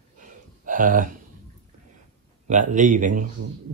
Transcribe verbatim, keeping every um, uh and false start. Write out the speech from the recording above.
Uh, about leaving.